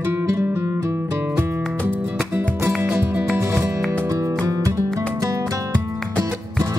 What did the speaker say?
(no speech)